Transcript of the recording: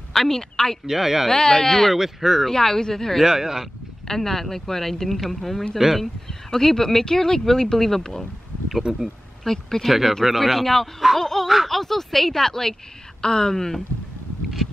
I mean, Yeah. Like you were with her. Yeah, I was with her. Yeah. And that, like, what, I didn't come home or something? Yeah. Okay, but make your, like, really believable. Oh. Like, pretend like you're freaking out. Oh, also say that, like,